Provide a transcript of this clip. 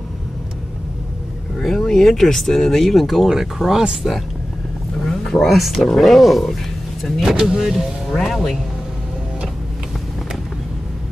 Really interesting, and they even going across the road. It's a neighborhood rally.